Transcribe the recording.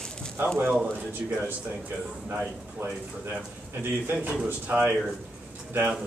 How well did you guys think Knight played for them? And do you think he was tired down the